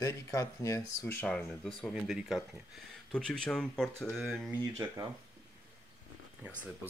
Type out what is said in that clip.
Delikatnie słyszalny, dosłownie delikatnie. Tu oczywiście mamy port mini jacka. Ja sobie